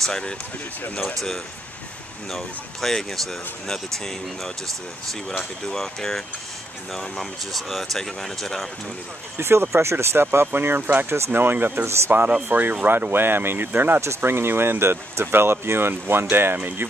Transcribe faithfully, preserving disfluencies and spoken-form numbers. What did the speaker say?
Excited, you know, to you know, play against a, another team, you know, just to see what I could do out there. You know, I'm gonna just uh, take advantage of the opportunity. You feel the pressure to step up when you're in practice, knowing that there's a spot up for you right away? I mean, they're not just bringing you in to develop you in one day. I mean, you've